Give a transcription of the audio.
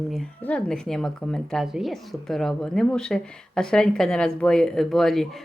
Żadnych nie ma komentarzy, jest superowo. Nie muszę, aż ręka nieraz boli.